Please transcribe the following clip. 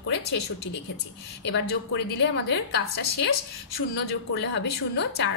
করে 66 লিখেছি। এবার যোগ করে দিলে আমাদের কাজটা শেষ। 0 যোগ করলে হবে 0, 4।